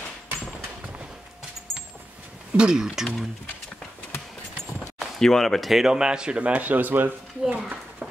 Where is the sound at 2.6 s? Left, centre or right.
Centre.